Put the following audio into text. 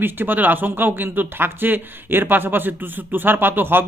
বৃষ্টিপাতের আশঙ্কাও কিন্তু থাকছে। এর পাশাপাশি তুষারপাতও হবে।